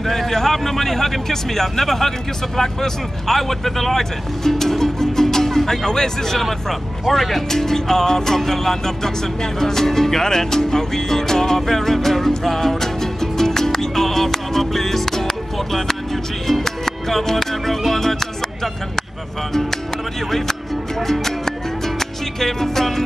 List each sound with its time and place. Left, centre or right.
0.0 s a man's voice: centre
6.4 s speech: centre
7.4 s a man's voice: centre
10.2 s music: centre
20.2 s a man's voice: centre
21.1 s music: centre
22.4 s a man's voice: centre